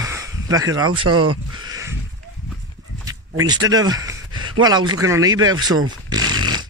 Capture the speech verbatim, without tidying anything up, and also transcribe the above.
Becca's house, so instead of, well, I was looking on eBay for some.